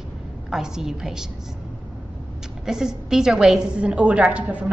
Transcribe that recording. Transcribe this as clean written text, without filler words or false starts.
ICU patients. These are ways, this is an old article from